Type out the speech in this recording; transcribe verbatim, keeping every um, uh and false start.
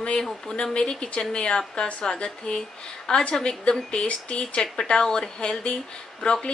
मैं हूँ पूनम, मेरे किचन में आपका स्वागत है। आज हम एकदम टेस्टी, चटपटा और हेल्दी ब्रोकली।